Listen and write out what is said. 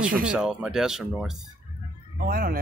From south. My dad's from north. Oh, I don't know.